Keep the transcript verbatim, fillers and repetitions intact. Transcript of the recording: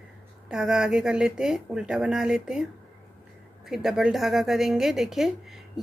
धागा आगे कर लेते हैं, उल्टा बना लेते हैं, फिर डबल धागा करेंगे। देखिए।